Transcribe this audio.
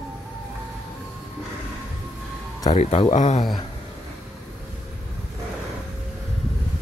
Cari tahu ah.